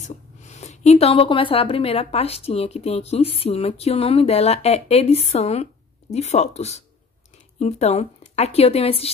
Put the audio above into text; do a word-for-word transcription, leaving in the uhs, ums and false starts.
Então, vou começar a primeira pastinha que tem aqui em cima, que o nome dela é Edição de Fotos. Então, aqui eu tenho esses